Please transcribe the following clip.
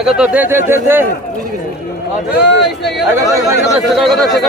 কত দে দে দে দে।